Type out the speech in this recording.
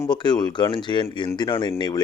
മുമ്പൊക്കെ ഉദ്ഘാടനം ചെയ്യാൻ എന്തിനാണ് എന്നെ